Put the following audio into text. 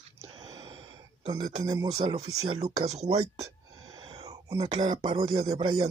Donde tenemos al oficial Lucas White, una clara parodia de Brian.